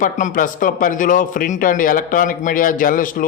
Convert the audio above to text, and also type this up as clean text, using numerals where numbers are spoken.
పట్నం press club పరిధిలో print and electronic media జర్నలిస్టులు.